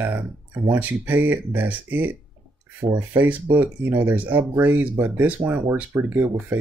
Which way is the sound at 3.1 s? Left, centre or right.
Right.